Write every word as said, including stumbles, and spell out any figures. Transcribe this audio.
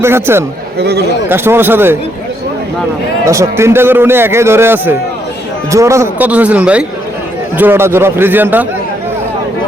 দেখাচ্ছেন কাস্টমারের সাথে। দর্শক, তিনটা করে উনি একাই ধরে আছে। জোড়াটা কত চাইছিলেন ভাই? জোড়াটা, জোড়া ফ্রিজিয়ানটা?